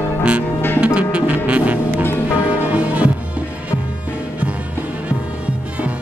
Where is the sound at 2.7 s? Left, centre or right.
Right.